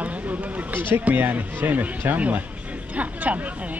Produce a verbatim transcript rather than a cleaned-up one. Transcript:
Çiçek mi yani? Şey mi? Çam mı? Ha, çam. Evet.